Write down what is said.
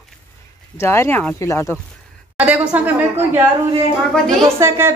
जा रहे हैं फिलहाल तो। देखो सा के मेरे को यार रे, देखो सा के।